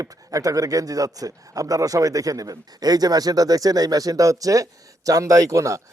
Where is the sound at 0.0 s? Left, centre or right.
Right.